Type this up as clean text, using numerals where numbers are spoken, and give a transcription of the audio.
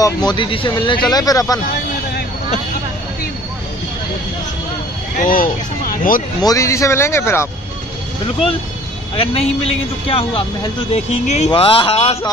अब मोदी जी से मिलने चले फिर अपन। तो मोदी जी से मिलेंगे फिर आप? बिल्कुल, अगर नहीं मिलेंगे तो क्या हुआ, महल तो देखेंगे ही। वाह।